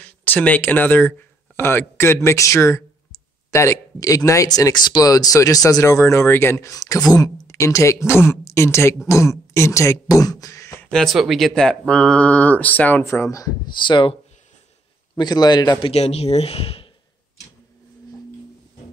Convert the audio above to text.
to make another good mixture that it ignites and explodes. So it just does it over and over again. Kaboom, intake, boom, intake, boom, intake, boom. And that's what we get that sound from. So we could light it up again here.